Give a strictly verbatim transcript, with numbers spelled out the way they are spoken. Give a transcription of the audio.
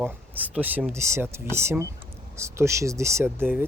сто сімдесят вісім, сто шістдесят дев'ять.